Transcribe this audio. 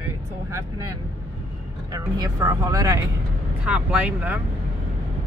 It's all happening. They're here for a holiday. Can't blame them.